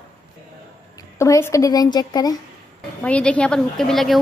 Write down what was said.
तो भाई इसका डिज़ाइन चेक करें। भाई ये देखिए यहाँ पर हुक्के भी लगे।